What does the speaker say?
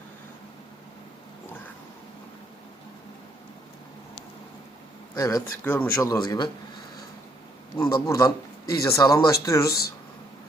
Evet, görmüş olduğunuz gibi. Bunu da buradan iyice sağlamlaştırıyoruz.